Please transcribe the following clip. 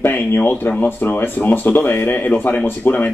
Impegno, oltre a essere un nostro dovere, e lo faremo sicuramente.